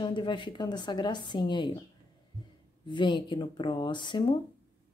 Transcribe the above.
E vai ficando essa gracinha aí, ó. Vem aqui no próximo.